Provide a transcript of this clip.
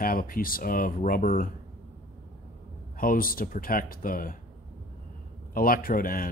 Have a piece of rubber hose to protect the electrode end.